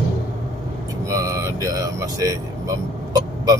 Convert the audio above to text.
Cuma dia masih.